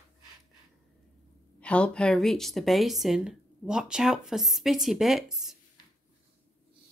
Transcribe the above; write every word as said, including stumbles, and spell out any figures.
Help her reach the basin. Watch out for spitty bits.